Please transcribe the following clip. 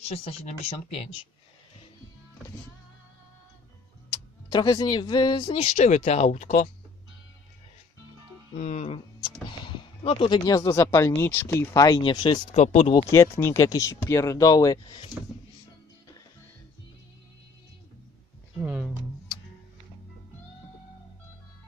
375. Trochę zniszczyły te autko. No tutaj gniazdo zapalniczki, fajnie wszystko, podłokietnik, jakieś pierdoły.